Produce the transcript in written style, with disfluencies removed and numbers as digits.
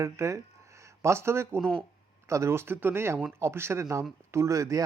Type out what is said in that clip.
বাস্তবে কোনো তাদের অস্তিত্ব নেই এমন অফিসারের নাম তুলে দেওয়া।